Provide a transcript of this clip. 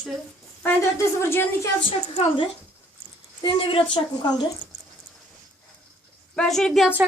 Ben 4'te 0, Cihan'ın 2 atış hakkı kaldı. Benim de bir atış hakkım kaldı. Ben şöyle bir atış.